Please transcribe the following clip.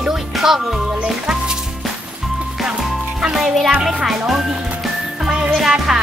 ดูอีกห้องหนึ่งกันเลยนะครับ ทำไมเวลาไม่ถ่ายร้องดีทำไมเวลาถ่าย